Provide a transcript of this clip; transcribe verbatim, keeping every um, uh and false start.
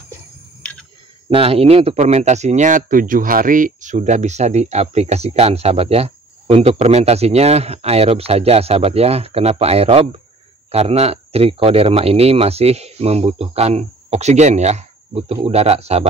Nah, ini untuk fermentasinya tujuh hari sudah bisa diaplikasikan sahabat ya. Untuk fermentasinya aerob saja sahabat ya. Kenapa aerob? Karena trichoderma ini masih membutuhkan oksigen ya, butuh udara sahabat.